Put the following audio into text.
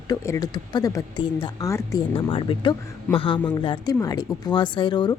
ಎರಡು ತುಪ್ಪದ ಬತ್ತಿಯಿಂದ ಆರತಿಯನ್ನು ಮಾಡಿಬಿಟ್ಟು ಮಹಾಮಂಗಳಾರತಿ ಮಾಡಿ. ಉಪವಾಸ ಇರೋರು.